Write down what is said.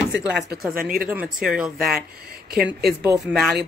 Plexiglass because I needed a material that is both malleable.